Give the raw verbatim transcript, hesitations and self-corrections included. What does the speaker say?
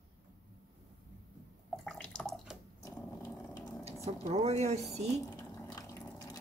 Sopravio, sì.